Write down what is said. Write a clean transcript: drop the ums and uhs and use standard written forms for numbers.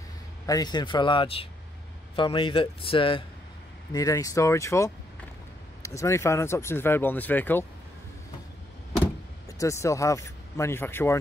Anything for a large family that need any storage for. There's many finance options available on this vehicle. It does still have manufacturer warranty.